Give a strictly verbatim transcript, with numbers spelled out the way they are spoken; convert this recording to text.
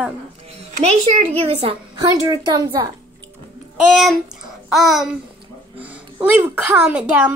Make sure to give us a hundred thumbs up. And, um, leave a comment down.